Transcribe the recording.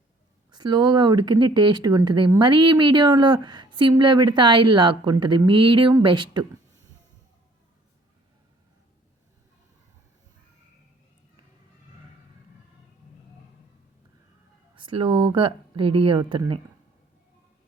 స్లోగా ఉడికింది, టేస్ట్గా ఉంటుంది. మరీ మీడియంలో సిమ్లో పెడితే ఆయిల్ లాక్కుంటుంది. Medium best. స్లోగా రెడీ అవుతున్నాయి.